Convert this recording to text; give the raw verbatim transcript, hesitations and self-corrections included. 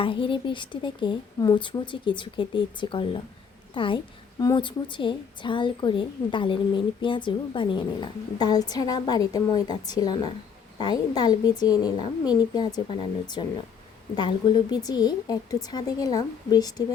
বাহিরে বৃষ্টি দেখে মুচমুচে কিছু খেতে ইচ্ছে করলো, তাই মুচমুচে ঝাল করে ডালের মিনি পেঁয়াজও বানিয়ে নিলাম। ডাল ছাড়া বাড়িতে ময়দা ছিল না, তাই ডাল ভিজিয়ে নিলাম মিনি পেঁয়াজু বানানোর জন্য। ডালগুলো ভিজিয়ে একটু ছাদে গেলাম বৃষ্টি।